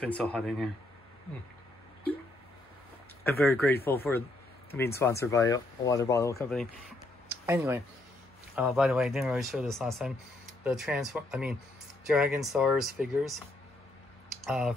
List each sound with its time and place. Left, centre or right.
0.0 s speech: centre
3.3 s speech: centre
14.4 s speech: centre